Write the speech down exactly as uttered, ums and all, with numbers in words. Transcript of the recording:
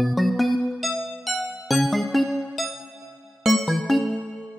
(no speech)